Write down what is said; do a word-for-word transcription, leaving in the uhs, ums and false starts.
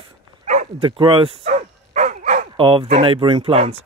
the growth of the neighboring plants.